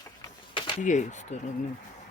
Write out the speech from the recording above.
З цієї сторони.